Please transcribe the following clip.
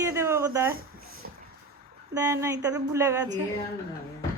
দিয়ে দেবো বোধ হয়, দেয় নাই, তাহলে ভুলে গেছে।